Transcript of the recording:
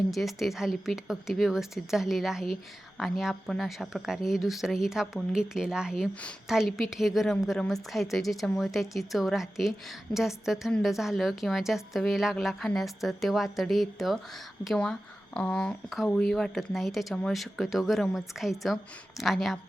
म्हणजेच ते थालीपीठ अगदी व्यवस्थित झालेलं आहे आणि आपण अशा प्रकारे हे दुसरंही थापून घेतलेलं आहे. थालीपीठ हे गरम गरमच खायचं, ज्याच्यामुळे त्याची चव राहते. जास्त थंड झालं किंवा जास्त वेळ लागला खाण्यास तर ते वातड येतं किंवा खाऊही वाटत नाही, त्याच्यामुळे शक्यतो गरमच खायचं. आणि.